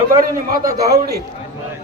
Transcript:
રબારીની માતા ધાવડી.